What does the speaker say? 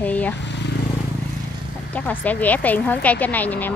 Thì chắc là sẽ rẻ tiền hơn cây trên này nè.